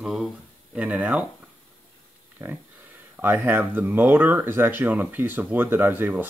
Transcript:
Move in and out. Okay. I have the motor is actually on a piece of wood that I was able to